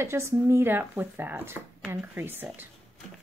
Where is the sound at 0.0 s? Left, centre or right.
Right.